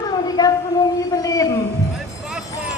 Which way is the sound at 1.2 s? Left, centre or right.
Left.